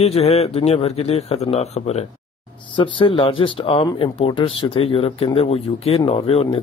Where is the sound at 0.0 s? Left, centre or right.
Left.